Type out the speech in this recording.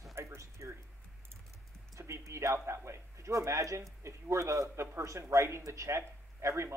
Hypersecurity to be beat out that way. Could you imagine if you were the person writing the check every month?